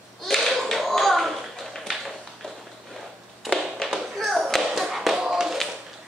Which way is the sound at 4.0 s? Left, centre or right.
Centre.